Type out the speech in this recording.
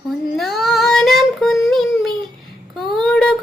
ഒന്നാനാം കുന്നിന്മേൽ.